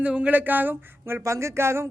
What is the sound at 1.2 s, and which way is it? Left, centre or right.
Speech, right.